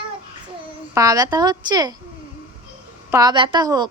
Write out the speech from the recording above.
পা ব্যথা হচ্ছে? পা ব্যথা হোক।